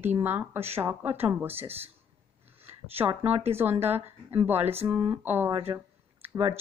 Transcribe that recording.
Edema or shock or thrombosis. Short note is on the embolism or.